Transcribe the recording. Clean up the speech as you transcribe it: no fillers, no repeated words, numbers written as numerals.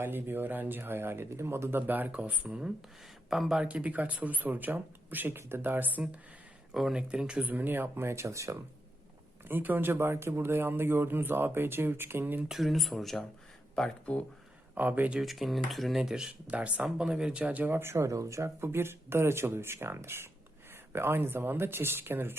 Bir öğrenci hayal edelim. Adı da Berk olsun onun. Ben Berk'e birkaç soru soracağım. Bu şekilde dersin örneklerin çözümünü yapmaya çalışalım. İlk önce Berk'e burada yanda gördüğümüz ABC üçgeninin türünü soracağım. Berk, bu ABC üçgeninin türü nedir dersem bana vereceği cevap şöyle olacak. Bu bir dar açılı üçgendir. Ve aynı zamanda çeşitkenar.